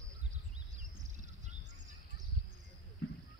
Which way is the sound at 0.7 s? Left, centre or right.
Right.